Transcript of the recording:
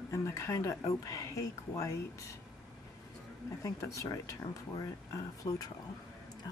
And the kind of opaque white, I think that's the right term for it, Floetrol.